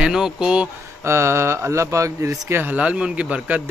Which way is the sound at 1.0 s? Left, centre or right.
Right.